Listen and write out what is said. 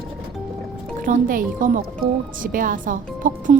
그런데 이거 먹고 집에 와서 폭풍.